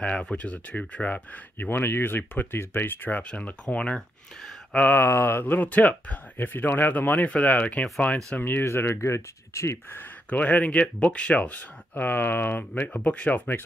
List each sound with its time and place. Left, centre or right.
0.0 s speech: centre
1.6 s speech: left
3.1 s speech: left
4.9 s speech: left
8.4 s speech: left
8.6 s speech: left
8.9 s speech: left
10.3 s speech: left